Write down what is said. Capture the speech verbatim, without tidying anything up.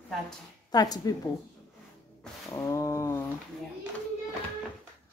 thirty. thirty people. Oh. Yeah.